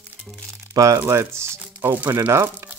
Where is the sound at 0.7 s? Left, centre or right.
Right.